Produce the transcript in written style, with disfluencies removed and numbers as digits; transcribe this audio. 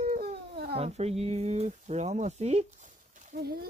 One for you. We're almost, see?